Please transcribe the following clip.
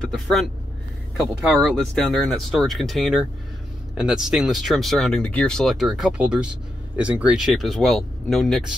At the front, a couple power outlets down there in that storage container, and that stainless trim surrounding the gear selector and cup holders is in great shape as well. No nicks.